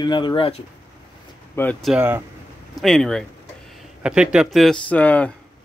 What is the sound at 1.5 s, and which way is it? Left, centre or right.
Speech, centre.